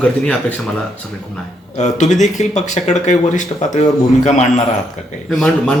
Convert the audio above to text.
करतील ही अपेक्षा मला सगळ्यांकडून आहे. तुम्ही देखील पक्षाकडे काही वरिष्ठ पातळीवर भूमिका मांडणार आहात का काही? नाही,.